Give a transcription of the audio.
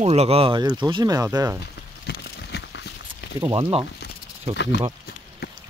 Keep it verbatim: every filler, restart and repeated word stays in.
올라가. 얘를 조심해야 돼. 이거 맞나? 저 통발.